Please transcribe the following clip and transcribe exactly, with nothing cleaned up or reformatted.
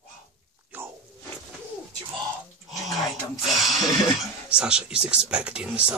Йоу. Дімон, чекай там це. Саша is expecting some.